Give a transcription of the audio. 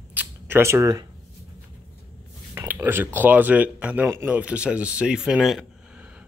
Dresser. There's a closet. I don't know if this has a safe in it.